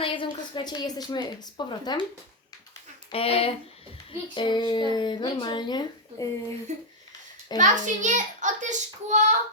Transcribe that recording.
Na jedzonko, słuchajcie, jesteśmy z powrotem. Normalnie. Maksiu, nie o te szkło!